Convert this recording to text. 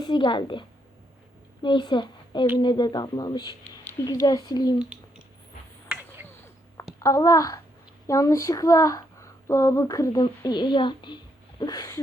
Geldi. Neyse, evine de damlamış. Bir güzel sileyim. Allah, yanlışlıkla dolabı kırdım. Ya.